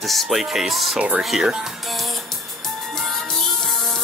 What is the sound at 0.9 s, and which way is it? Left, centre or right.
Speech, centre.